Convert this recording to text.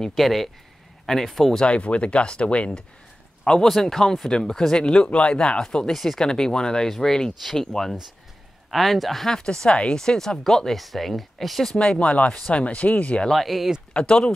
You get it and it falls over with a gust of wind. I wasn't confident because it looked like that. I thought this is going to be one of those really cheap ones. And I have to say, since I've got this thing, it's just made my life so much easier. Like, it is a doddle.